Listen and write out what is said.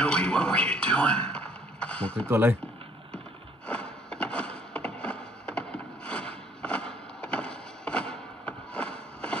Joey, what were you doing? Một cái cờ lê.